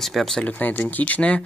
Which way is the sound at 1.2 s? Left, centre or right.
Left.